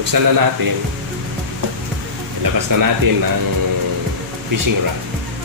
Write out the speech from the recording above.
Buksan na natin. Ilabas na natin ang fishing rod.